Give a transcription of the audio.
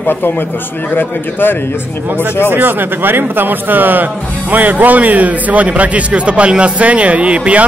Потом это, шли играть на гитаре, если не получалось. Мы, кстати, серьезно это говорим, потому что мы голыми сегодня практически выступали на сцене и пьяными.